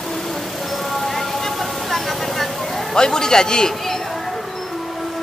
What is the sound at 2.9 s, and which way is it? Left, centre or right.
A man's voice, left.